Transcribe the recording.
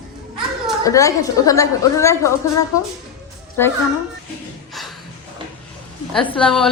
ওটা রাখো, ওখানে রাখো, ওটা রাখো, ওখানে রাখো, রাখো না। আসসালামু।